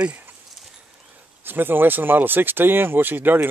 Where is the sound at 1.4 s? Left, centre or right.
Right.